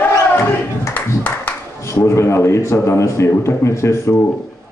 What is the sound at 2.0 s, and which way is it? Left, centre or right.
A man's voice, left.